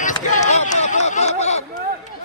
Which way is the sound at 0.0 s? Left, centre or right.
Left.